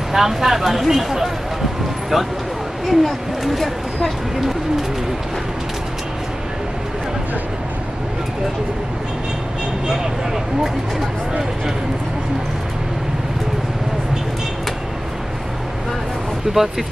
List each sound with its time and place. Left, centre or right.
0.1 s speech: centre
2.9 s a woman's voice: centre
16.5 s speech: right